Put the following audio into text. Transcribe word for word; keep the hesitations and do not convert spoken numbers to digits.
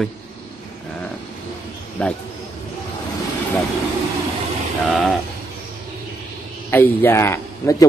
À, đây. Đây. Đó. Ây da, nói chung.